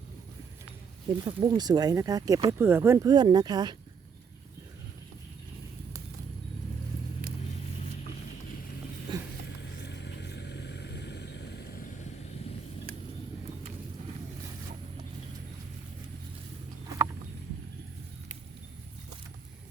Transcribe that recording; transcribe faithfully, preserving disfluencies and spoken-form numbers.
เห็นผักบุ้งสวยนะคะ เก็บไปเผื่อเพื่อนๆนะคะ